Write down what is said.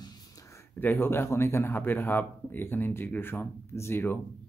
যাই হোক, এখন এখানে হাফের হাফ, এখানে ইন্টিগ্রেশন জিরো।